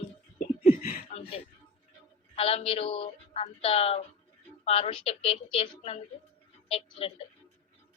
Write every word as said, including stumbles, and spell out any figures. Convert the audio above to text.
అంతే. అలా మీరు అంత ఫార్వర్డ్ స్టెప్ వేసి చేసుకున్నందుకు ఎక్సలెంట్.